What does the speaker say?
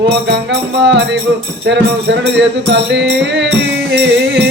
ఓ గంగమ్మ నీకు శరణు శరణు చేతు తల్లి.